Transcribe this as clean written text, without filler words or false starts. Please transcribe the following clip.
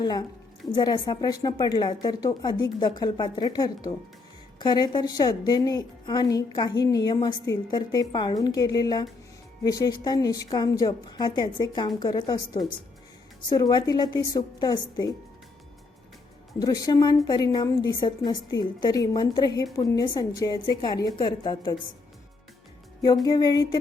जर असा प्रश्न पडला तर तो अधिक दखलपात्र ठरतो. खरे तर श्रद्धेने आणि काही नियम असतील तर ते पाळून केलेला विशेषतः निष्काम जप हा त्याचे काम करत असतोच. सुरुवातीला ते सुप्त असते. दृश्यमान परिणाम दिसत नसतील तरी मंत्र हे पुण्यसंचयाचे कार्य करतातच. योग्य वेळी ते.